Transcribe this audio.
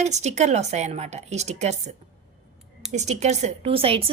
స్టిక్కర్లు వస్తాయి అన్నమాట. ఈ stickers 2 sides.